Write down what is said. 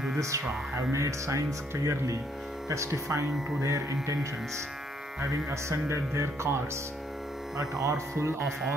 Yudhistra have made signs clearly testifying to their intentions, having ascended their cars, but are full of